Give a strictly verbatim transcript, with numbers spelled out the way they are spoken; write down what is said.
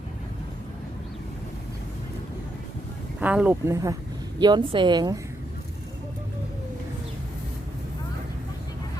พาหลบนะคะ ย้อนแสง